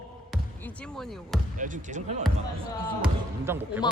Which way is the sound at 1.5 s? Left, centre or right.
Right.